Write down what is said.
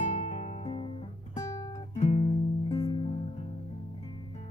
(no speech)